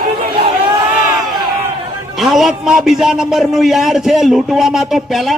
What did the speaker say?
આવકમાં બીજા નંબરનું યાર્ડ છે, લૂંટવામાં તો પહેલા.